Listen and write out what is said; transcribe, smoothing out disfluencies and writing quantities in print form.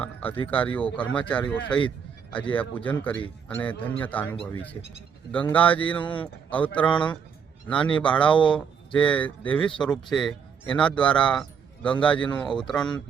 અધિકારીઓ, કર્મચારીઓ સહિત આજે આ પૂજન કરી અને ધન્યતા અનુભવી છે. ગંગાજીનું અવતરણ નાની બાળાઓ જે દેવી સ્વરૂપ છે એના દ્વારા ગંગાજીનું અવતરણ.